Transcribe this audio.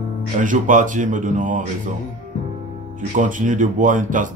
Un jour parti me donneront raison. Je continue de boire une tasse.